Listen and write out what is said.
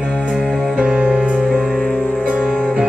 (no speech)